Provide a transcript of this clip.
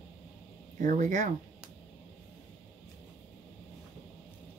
Here we go.